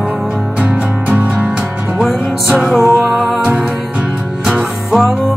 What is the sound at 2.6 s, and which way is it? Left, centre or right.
Music, centre.